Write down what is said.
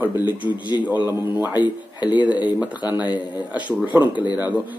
Walba la joojiyey oo la mamnuucay xilliyada ay mataqaanaa ashhurul xurumka la yidhaahdo.